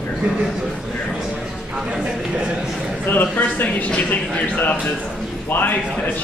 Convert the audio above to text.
So the first thing you should be thinking to yourself is, why